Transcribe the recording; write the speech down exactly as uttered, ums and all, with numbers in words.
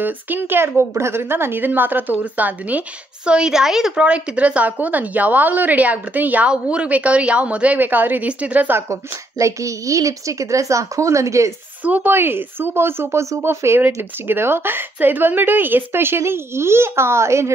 Skin ಕೇರ್ಗೆ ಹೋಗ್ಬಿಡೋದ್ರಿಂದ ನಾನು ಇದನ್ನು ಮಾತ್ರ ತೋರಿಸ್ತಾ ಇದ್ದೀನಿ. ಸೊ ಇದು ಐದು ಪ್ರಾಡಕ್ಟ್ ಇದ್ದರೆ ಸಾಕು, ನಾನು ಯಾವಾಗಲೂ ರೆಡಿ ಆಗಿಬಿಡ್ತೀನಿ. ಯಾವ ಊರಿಗೆ ಬೇಕಾದ್ರೂ, ಯಾವ ಮದುವೆಗೆ ಬೇಕಾದ್ರೂ ಇದು ಇಷ್ಟಿದ್ರೆ ಸಾಕು. ಲೈಕ್ ಈ ಲಿಪ್ಸ್ಟಿಕ್ ಇದ್ದರೆ ಸಾಕು ನನಗೆ. Super super super super favourite lipstick ಇದು. ಸೊ ಇದು ಬಂದ್ಬಿಟ್ಟು ಎಸ್ಪೆಷಲಿ ಈ ಏನು.